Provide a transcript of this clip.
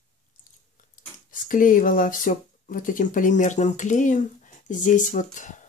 Склеивала все вот этим полимерным клеем. Здесь вот.